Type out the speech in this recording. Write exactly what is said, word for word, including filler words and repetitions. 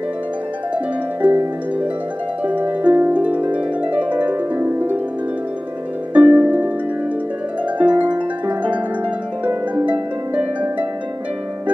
(no speech)